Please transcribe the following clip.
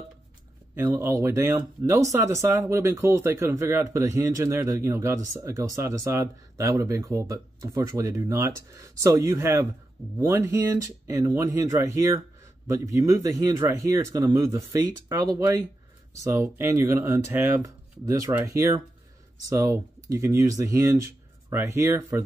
And all the way down. No side to side. Would have been cool if they couldn't figure out to put a hinge in there to, you know, go side to side. That would have been cool, but unfortunately they do not. So you have one hinge and one hinge right here. But if you move the hinge right here, it's going to move the feet out of the way. So, and you're going to untab this right here. So you can use the hinge right here for